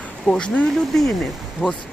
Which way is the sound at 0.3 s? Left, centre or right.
Centre.